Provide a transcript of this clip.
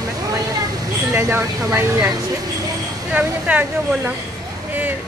আমরা সবাই শুনে যাওয়ার সবাই আছে। আমি যেটা আগেও বললাম যে।